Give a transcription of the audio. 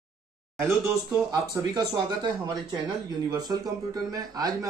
Hello दोस्तों, आप सभी का स्वागत है हमारे channel universal computer में। आज मैं